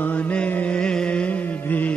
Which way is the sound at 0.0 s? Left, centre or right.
Centre.